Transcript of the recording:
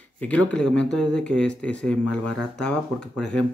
Y aquí lo que le comento es de que se malbarataba porque, por ejemplo,